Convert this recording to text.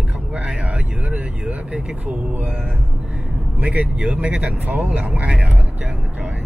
Không có ai ở giữa giữa cái khu giữa mấy cái thành phố là không ai ở hết trơn trời.